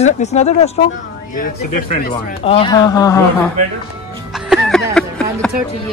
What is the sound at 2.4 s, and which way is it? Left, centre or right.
Speech, left.